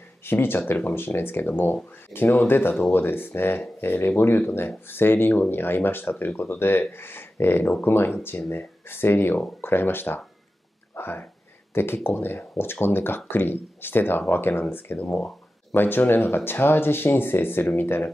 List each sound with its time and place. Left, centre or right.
0.2 s speech: left